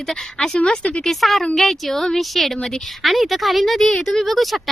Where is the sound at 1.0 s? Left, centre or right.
Centre.